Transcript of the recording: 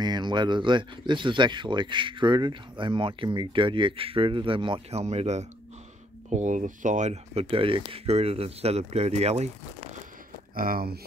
And leather. This is actually extruded. They might give me dirty extruded. They might tell me to pull it aside for dirty extruded instead of dirty alley.